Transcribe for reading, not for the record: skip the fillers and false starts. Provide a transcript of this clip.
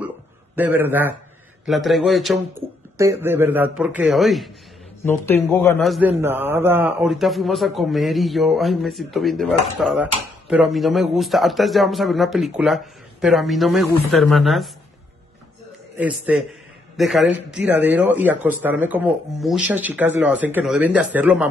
De verdad. La traigo hecha un cute de verdad porque, ay, no tengo ganas de nada. Ahorita fuimos a comer y yo, ay, me siento bien devastada. Pero a mí no me gusta. Ahorita ya vamos a ver una película, pero a mí no me gusta, hermanas, dejar el tiradero y acostarme como muchas chicas lo hacen, que no deben de hacerlo, mamá.